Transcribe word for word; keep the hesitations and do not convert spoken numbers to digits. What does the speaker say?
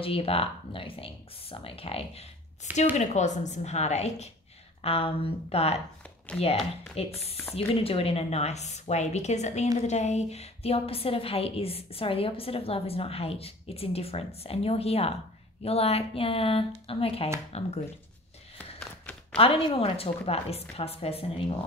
But no thanks, I'm okay. Still gonna cause them some heartache. Um, but yeah, it's, you're gonna do it in a nice way, because at the end of the day, the opposite of hate is, sorry, the opposite of love is not hate, it's indifference. And you're here. You're like, yeah, I'm okay, I'm good. I don't even wanna talk about this past person anymore.